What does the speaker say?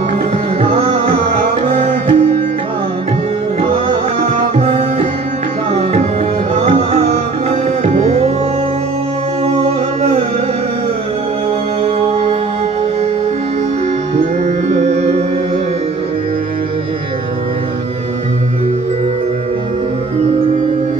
Ram Ram Ram Ram Ram. बोल. बोल.